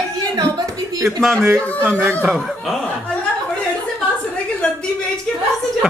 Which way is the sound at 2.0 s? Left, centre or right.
Right.